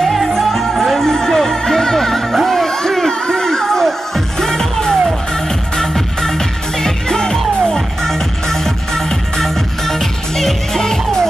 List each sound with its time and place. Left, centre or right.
0.0 s music: centre